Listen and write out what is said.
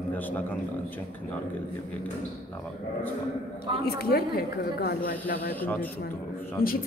Վերջնական չենք քննարկել եւ եկել լավագույն լուծման։ Իսկ ե՞րբ եք գալու այդ լավագույն լուծման։ Ինչից։